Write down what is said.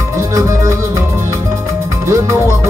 Inebinezele onwe ya. Elu ụwa bụ.